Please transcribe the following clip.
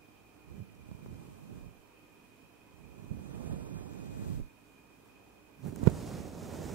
(no speech)